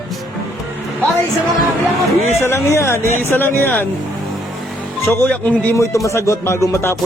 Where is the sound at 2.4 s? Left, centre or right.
Left.